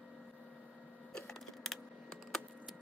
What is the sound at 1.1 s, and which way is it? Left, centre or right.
Computer keyboard, centre.